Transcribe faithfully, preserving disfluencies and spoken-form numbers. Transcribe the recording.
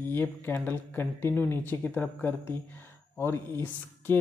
ये candle continue नीचे की तरफ करती और इसके।